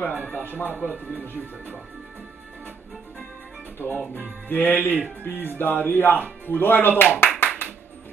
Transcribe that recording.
Ja, Nataša, malo tako, da ti gre na živce, tako. To mi deli, pizdarija. Hudo je bilo to.